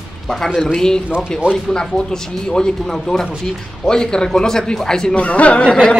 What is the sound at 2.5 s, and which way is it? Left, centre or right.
Speech, centre.